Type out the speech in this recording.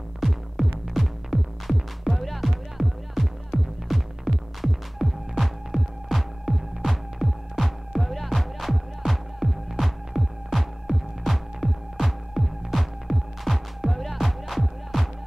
(no speech)